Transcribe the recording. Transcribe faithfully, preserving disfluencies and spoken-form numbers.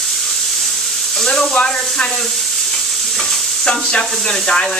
A little water kind of, some chef is gonna die when